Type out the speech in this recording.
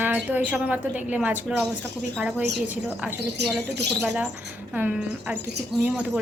তো এই সময় মাত্র দেখলে মাছগুলোর অবস্থা খুবই খারাপ হয়ে গিয়েছিলো। আসলে কী বলতো, দুপুরবেলা আর কিছু ঘুমিয়ে মতো।